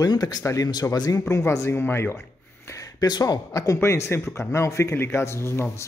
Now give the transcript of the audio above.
Planta que está ali no seu vasinho para um vasinho maior. Pessoal, acompanhem sempre o canal, fiquem ligados nos novos